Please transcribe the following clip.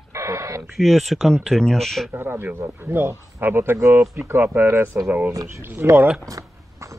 Piesek antyniarz. Radio zapiąć. No. Albo tego Pico APRS-a założyć. Lorę.